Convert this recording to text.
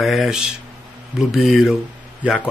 Flash, Blue Beetle e Aquaman.